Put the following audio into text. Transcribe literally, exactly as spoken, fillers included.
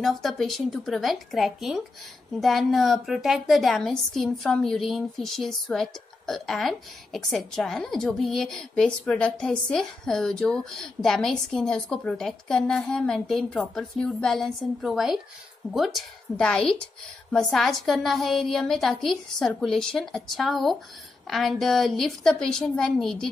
Of the patient to prevent cracking. Then uh, protect the damaged skin from urine, feces, sweat and etcetera, है ना। जो भी ये waste product है, इससे जो डैमेज स्किन है उसको प्रोटेक्ट करना है। Maintain proper fluid balance and provide good diet. Massage करना है एरिया में ताकि सर्कुलेशन अच्छा हो। And lift the patient when needed.